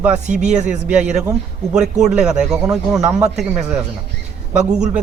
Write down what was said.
বা CBS SBI এরকম উপরে কোড লেখা থাকে, কখনোই কোনো নাম্বার থেকে মেসেজ আসে না। বা গুগল পে।